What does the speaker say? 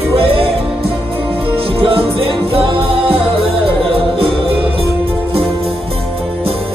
She comes in color.